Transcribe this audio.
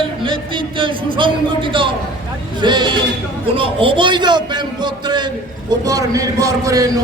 নেতৃত্বে সুসংগঠিত সেই কোনো অবৈধ প্রেমপত্রের উপর নির্ভর করে।